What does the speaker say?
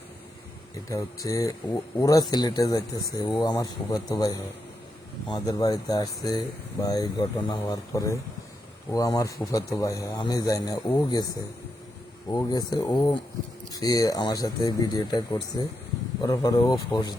এটা হচ্ছে ওরা সিলেটে যাইতেছে, ও আমার ফুফাতো ভাই হয়, আমাদের বাড়িতে আসছে বা এই ঘটনা হওয়ার পরে ও আমার ফুফাতো ভাই হয়, আমি যাই না, ও গেছে, ও সে আমার সাথে ভিডিওটা করছে, পরে পরে ও পোস্ট।